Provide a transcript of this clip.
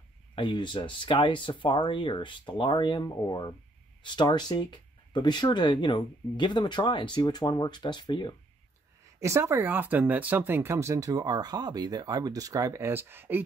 I use Sky Safari or Stellarium or StarSeek, but be sure to, you know, give them a try and see which one works best for you. It's not very often that something comes into our hobby that I would describe as a